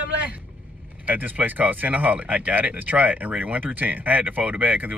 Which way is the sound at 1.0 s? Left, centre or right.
Right.